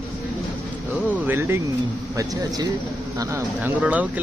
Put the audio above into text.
ஓ, welding வச்சாச்சு. ஆனால் பெங்களூர் அளவுக்கு.